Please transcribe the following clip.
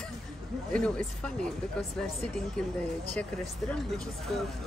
You know, it's funny because we're sitting in the Czech restaurant, which is called